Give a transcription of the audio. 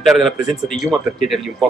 Della presenza di Yuma per chiedergli un po'